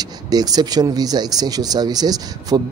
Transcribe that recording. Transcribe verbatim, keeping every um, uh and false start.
the exception visa extension services for.